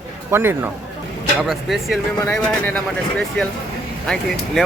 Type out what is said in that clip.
પનીરનો. આપણા સ્પેશિયલ મહેમાન આવ્યા છે ને, એના માટે સ્પેશિયલ અહીંથી લેવા.